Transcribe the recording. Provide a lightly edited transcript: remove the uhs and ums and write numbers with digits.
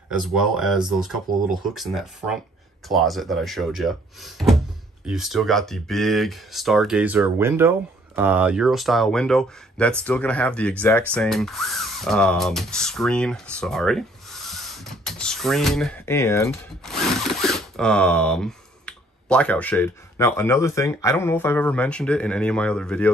As well as those couple of little hooks in that front closet that I showed you. You've still got the big Stargazer window, Eurostyle window. That's still gonna have the exact same screen and blackout shade. Now, another thing, I don't know if I've ever mentioned it in any of my other videos.